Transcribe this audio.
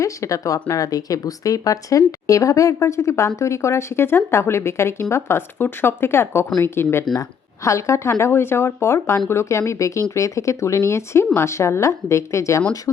সেটা তো আপনারা দেখে বুঝতেই পারছেন। এভাবে একবার যদি বান তৈরি করা শিখে যান তাহলে বেকারি কিংবা fast food shop থেকে আর কখনোই কিনবেন না। হালকা ঠান্ডা হয়ে যাওয়ার পর বানগুলোকে আমি বেকিং ট্রে থেকে তুলে নিয়েছি। মাশাআল্লাহ, দেখতে যেমন